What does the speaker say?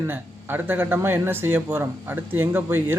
என்ன, அடுத்த கட்டமாக என்ன செய்ய போகிறோம், அடுத்து எங்கே போய்.